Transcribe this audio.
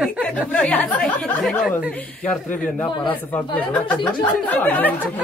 Că nu vroia să Nu, chiar trebuie neapărat să fac poză. Dacă doriți, să fac, nu e nicio.